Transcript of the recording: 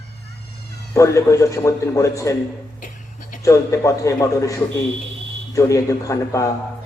পল্লী কবি জসীমউদ্দীন বলেছেন, চলতে পথে মটরশুঁটি জড়িয়ে দুখান পা।